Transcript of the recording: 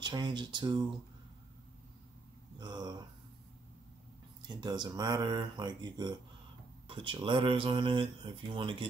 Change it to. It doesn't matter. Like, you could put your letters on it if you want to get.